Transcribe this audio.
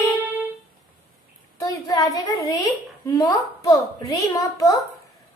तो इसमें आ जाएगा रे म प, रे म प।